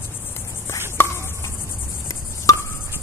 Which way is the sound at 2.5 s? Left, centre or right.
Left.